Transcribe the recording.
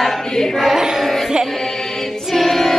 Happy birthday to